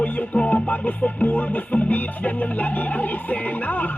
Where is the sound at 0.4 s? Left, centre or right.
Left.